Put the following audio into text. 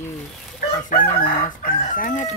Hasilnya memuaskan, sangat.